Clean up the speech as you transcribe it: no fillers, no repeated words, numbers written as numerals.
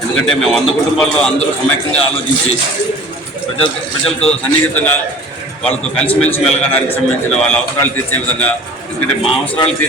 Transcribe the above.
ఎందుకంటే మేము 100 కుటుంబాల్లో అందరూ సమైక్యంగా ఆలోచించి ప్రజలతో సన్నిహితంగా వాళ్ళతో కలిసిమెలిసి మెలగడానికి సంబంధించిన వాళ్ళ అవసరాలు తీర్చే విధంగా, ఎందుకంటే మా అవసరాలు.